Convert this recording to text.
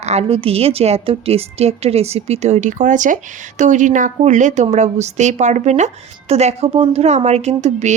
আলু দিয়ে যে এত টেস্টি একটা রেসিপি তৈরি করা যায়, তৈরি না করলে তোমরা বুঝতেই পারবে না। তো দেখো বন্ধুরা, আমার কিন্তু।